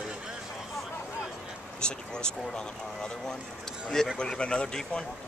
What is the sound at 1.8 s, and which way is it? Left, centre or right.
Speech, centre.